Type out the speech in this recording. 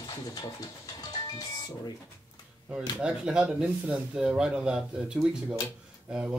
To the coffee. I'm sorry. No worries. I actually had an incident right on that 2 weeks ago. One